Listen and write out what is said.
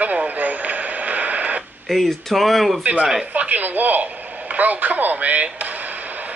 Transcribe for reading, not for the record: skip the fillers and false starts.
Come on, bro. He's toying with Flight. Into the fucking wall. Bro, come on, man.